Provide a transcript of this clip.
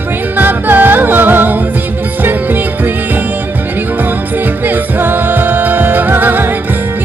Break my bones, you can strip me clean, but you won't take this heart.